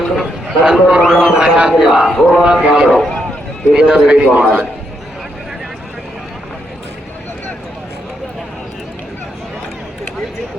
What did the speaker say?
కందుకూరు మండలం, ప్రకాశం జిల్లా, గోవార్ యాదవ్. ఇద్దరు రెడీగా ఉండాలి.